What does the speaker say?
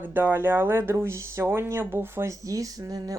Далі. Але, друзі, сьогодні був здійснений.